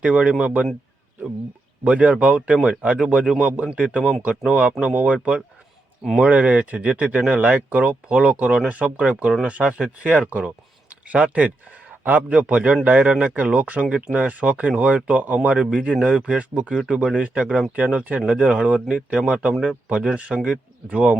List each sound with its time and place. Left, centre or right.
0.0 s speech: right
1.8 s speech: right